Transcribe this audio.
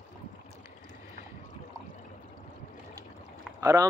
आराम।